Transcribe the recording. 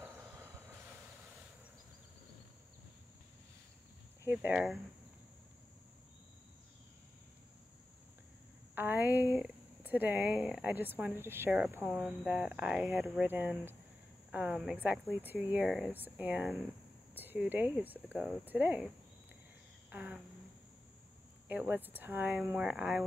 Hey there. Today I just wanted to share a poem that I had written exactly 2 years and 2 days ago today. It was a time where I